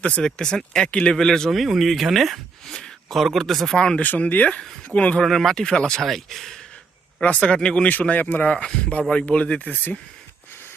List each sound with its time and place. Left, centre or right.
0.0 s speech: centre
3.8 s speech: centre
4.0 s speech: left
5.2 s speech: centre
7.2 s speech: centre
7.9 s speech: left